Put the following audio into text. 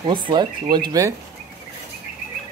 وصلت وجبة.